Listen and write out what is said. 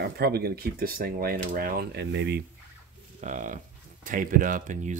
I'm probably going to keep this thing laying around and maybe tape it up and use